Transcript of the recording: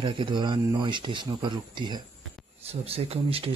के दौरान 9 स्टेशनों पर रुकती है। सबसे कम स्टेशन।